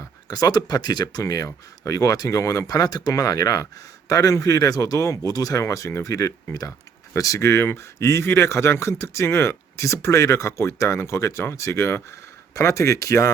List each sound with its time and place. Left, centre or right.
0.3 s speech: left
1.2 s speech: left
5.6 s speech: left